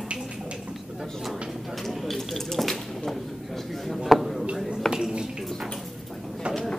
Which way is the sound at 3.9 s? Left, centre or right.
Centre.